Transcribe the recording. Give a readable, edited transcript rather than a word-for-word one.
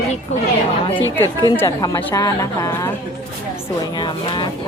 ที่เกิดขึ้นจากธรรมชาตินะคะ สวยงามมาก